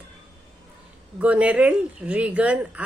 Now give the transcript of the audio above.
Goneril, Regan.